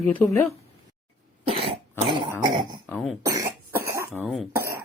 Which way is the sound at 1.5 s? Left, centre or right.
Right.